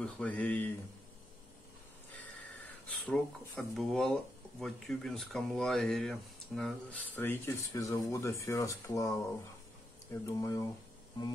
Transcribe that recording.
Лагерей. Срок отбывал в Актюбинском лагере на строительстве завода ферросплавов. Я думаю,